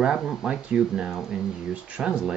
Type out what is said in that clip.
Grab my cube now and use translate.